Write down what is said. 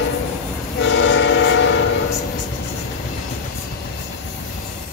(no speech)